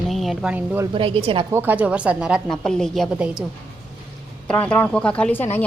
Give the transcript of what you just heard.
અહીંયા પાણીની ડોલ ભરાઈ ગઈ છે ને આ ખોખા જો વરસાદના રાતના પલ્લી ગયા બધા. જો ત્રણ ત્રણ ખોખા ખાલી છે ને અહીંયા.